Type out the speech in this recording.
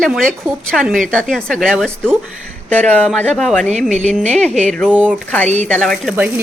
असल्यामुळे खूप छान मिळतात ह्या सगळ्या वस्तू. तर माझ्या भावाने मिलिंदने हे रोट खारी, त्याला वाटलं बहिणी.